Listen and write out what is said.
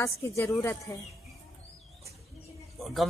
की जरूरत है। कम।